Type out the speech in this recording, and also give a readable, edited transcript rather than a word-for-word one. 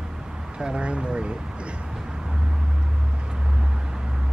Tyler Emery.